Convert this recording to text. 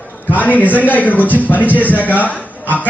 కానీ నిజంగా ఇక్కడికి వచ్చి పని చేశాక అక్కడ.